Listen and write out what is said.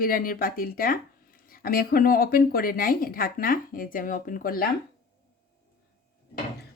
বিরিয়ানির পাতিলটা আমি এখনও ওপেন করে নাই ঢাকনা, এই যে আমি ওপেন করলাম।